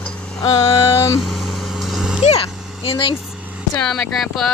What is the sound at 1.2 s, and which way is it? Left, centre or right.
Vehicle, centre.